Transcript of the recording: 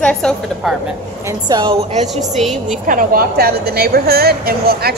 Our sofa department. And so as you see, we've kind of walked out of the neighborhood and we'll actually